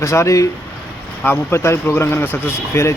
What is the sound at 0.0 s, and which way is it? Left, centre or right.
Speech, left.